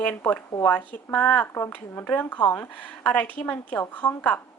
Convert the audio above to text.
ณปวดหัวคิดมาก รวมถึงเรื่องของอะไรที่มันเกี่ยวข้องกับ